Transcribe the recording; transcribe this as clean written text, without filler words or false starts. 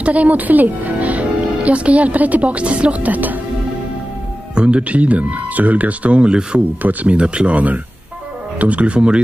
Dig mot Philippe. Jag ska hjälpa dig tillbaks till slottet. Under tiden så höll Gaston och LeFou på att smida planer. De skulle få Maurice.